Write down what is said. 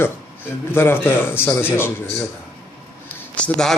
Yok. Bu tarafta sarı saç yok. Yok. İşte daha.